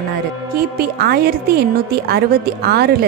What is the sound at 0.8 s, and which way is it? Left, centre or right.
A woman's voice, right.